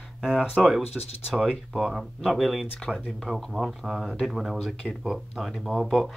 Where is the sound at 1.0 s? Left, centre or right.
Centre.